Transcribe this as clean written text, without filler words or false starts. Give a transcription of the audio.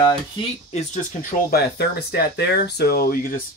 Heat is just controlled by a thermostat there, so you can just